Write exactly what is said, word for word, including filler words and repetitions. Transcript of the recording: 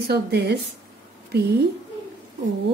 Of this P O.